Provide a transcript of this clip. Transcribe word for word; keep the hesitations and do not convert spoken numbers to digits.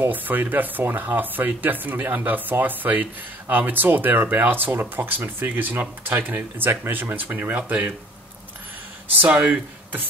Four feet, about four and a half feet, definitely under five feet. Um, it's all thereabouts, all approximate figures. You're not taking exact measurements when you're out there. So the